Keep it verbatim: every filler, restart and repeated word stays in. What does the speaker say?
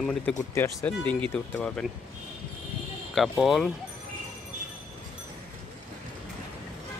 ধানমন্ডিতে ঘুরতে আসছেন, ডিঙ্গিতে উঠতে পারবেন। কাপল।